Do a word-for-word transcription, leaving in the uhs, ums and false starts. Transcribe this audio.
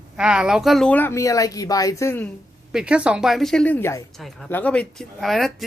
อ่า เราก็รู้แล้วมีอะไรกี่ใบ ซึ่งปิดแค่สองใบไม่ใช่เรื่องใหญ่ ใช่ครับ เราก็ไปอะไรนะ